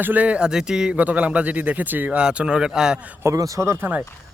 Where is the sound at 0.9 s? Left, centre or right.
Right.